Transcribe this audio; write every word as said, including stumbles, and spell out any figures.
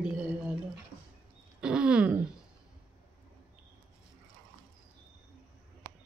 হয়ে গেল।